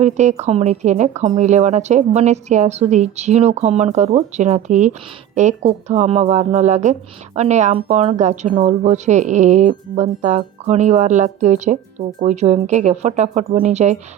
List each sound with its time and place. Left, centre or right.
0.0 s speech: right